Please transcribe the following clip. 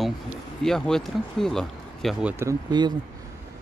E a rua é tranquila, aqui a rua é tranquila.